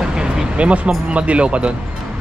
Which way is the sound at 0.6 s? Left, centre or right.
Right.